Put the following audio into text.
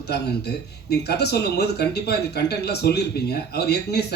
கொடுத்தாங்கன்ட்டு. நீங்கள் கதை சொல்லும் போது கண்டிப்பாக இந்த கண்டென்ட்லாம் சொல்லியிருப்பீங்க. அவர் ஏற்கனவே.